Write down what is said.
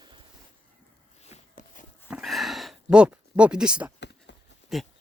Боб, Боб, іди сюди. Іди.